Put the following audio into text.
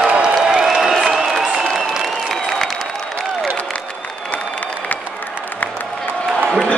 With the